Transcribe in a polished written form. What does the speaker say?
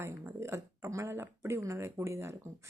அது அது நம்மளால் அப்படி உணரக்கூடியதாக இருக்கும்.